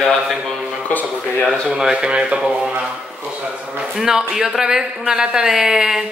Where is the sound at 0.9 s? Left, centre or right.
Left.